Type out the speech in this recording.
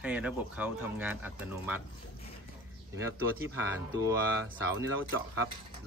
ให้ระบบเขาทำงานอัตโนมัติ เห็นไหมครับตัวที่ผ่านตัวเสานี่เราเจาะครับ